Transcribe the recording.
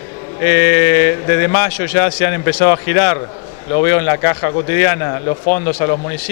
Desde mayo ya se han empezado a girar, lo veo en la caja cotidiana, los fondos a los municipios.